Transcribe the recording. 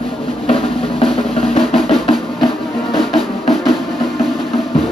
(no speech)